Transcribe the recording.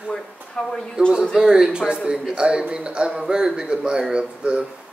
How were you It was a very interesting. I mean, I'm a very big admirer of the.